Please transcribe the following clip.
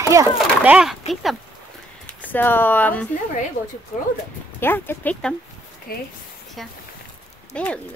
Here, there, pick them. So I was never able to grow them. Yeah, just pick them. Okay. Yeah. There we